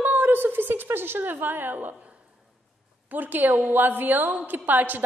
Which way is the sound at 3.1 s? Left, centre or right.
Right.